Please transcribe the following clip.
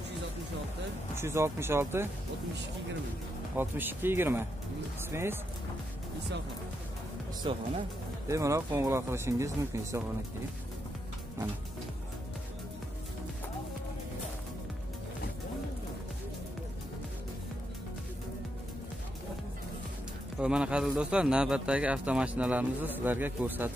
366 366 62 20. 62 20. Ismingiz? Isoxon. Isoxon, a? Bemalol qo'ng'iroq qilishingiz mumkin Isoxon akaga. Mana. Mana qadrli do'stlar, navbatdagi avtomashinalarimizni sizlarga ko'rsatib.